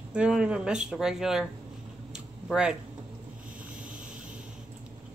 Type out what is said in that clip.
We don't even miss the regular bread.